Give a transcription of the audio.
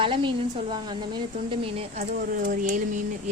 வலை மீனுன்னு சொல்லுவாங்க அந்த மீன், துண்டு மீன், அது ஒரு 7 மீன்.